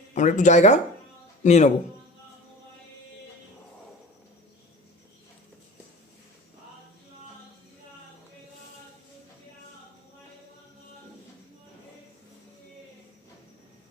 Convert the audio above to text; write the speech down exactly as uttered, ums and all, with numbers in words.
আমরা একটু জায়গা নিয়ে নেব।